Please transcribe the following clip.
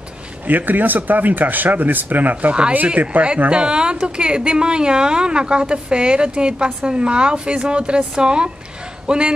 E a criança estava encaixada nesse pré-natal para você ter parto normal? Tanto que de manhã, na quarta-feira, eu tinha ido passando mal, fiz um ultrassom, o neném.